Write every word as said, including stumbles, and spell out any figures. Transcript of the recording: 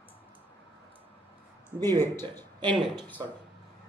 B vector, N vector, sorry.